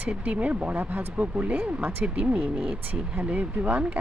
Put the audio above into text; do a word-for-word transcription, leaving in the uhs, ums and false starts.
মাছের ডিমের বড়া ভাজবো বলে মাছের ডিম নিয়ে নিয়েছি। Hello everyone.